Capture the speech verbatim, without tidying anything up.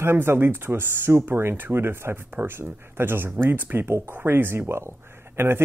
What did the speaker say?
Sometimes that leads to a super intuitive type of person that just reads people crazy well. And I think